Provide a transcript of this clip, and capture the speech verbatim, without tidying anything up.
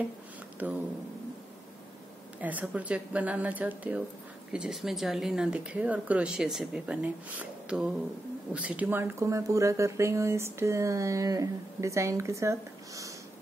तो ऐसा प्रोजेक्ट बनाना चाहते हो कि जिसमें जाली ना दिखे और क्रोशिया से भी बने, तो उसी डिमांड को मैं पूरा कर रही हूँ इस डिज़ाइन के साथ।